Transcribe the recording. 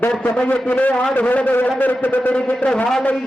தற்சமயத்திலே ஆடுகளத்தை அலங்கரித்துக் கொண்டிருக்கின்ற காலை.